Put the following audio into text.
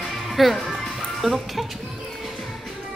이렇게?